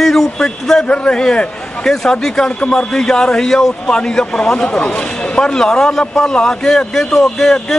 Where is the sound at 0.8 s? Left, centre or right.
Left.